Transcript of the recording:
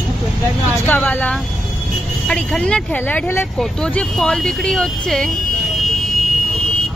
ফুচকাওয়ালা। আর এখানে না ঠেলায় ঠেলায় কত যে ফল বিক্রি হচ্ছে।